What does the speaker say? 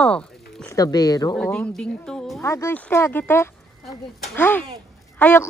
Istabero, oh. Dingding to. ハグしてあげて。はい。早く。